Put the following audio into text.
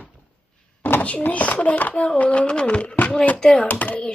Şimdi şu renkler olanlar, bu renkler arkaya.